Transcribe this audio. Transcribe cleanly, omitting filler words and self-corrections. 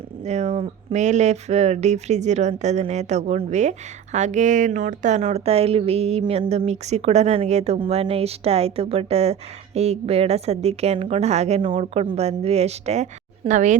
ಮೇಲೆ deep fridge ಇರುವಂಥದ್ದನ್ನೇ ತೊಗೊಂಡ್ವಿ. ಹಾಗೆ ನೋಡ್ತಾ ನೋಡ್ತಾ ಇಲ್ಲಿ ಈ ಒಂದು ಮಿಕ್ಸಿ ಕೂಡ ನನಗೆ ತುಂಬಾ ಇಷ್ಟ ಆಯಿತು. ಬಟ್ ಈಗ ಬೇಡ ಸದ್ಯಕ್ಕೆ ಅಂದ್ಕೊಂಡು ಹಾಗೆ ನೋಡ್ಕೊಂಡು ಬಂದ್ವಿ ಅಷ್ಟೇ. ನಾವೇನು.